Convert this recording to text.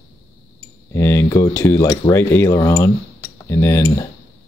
And go to like right aileron and then